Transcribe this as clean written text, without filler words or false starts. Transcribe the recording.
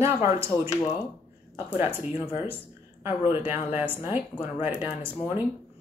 Now, I've already told you all. I put out to the universe. I wrote it down last night. I'm going to write it down this morning.